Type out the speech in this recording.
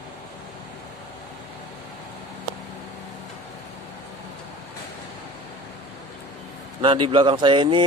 Nah, di belakang saya ini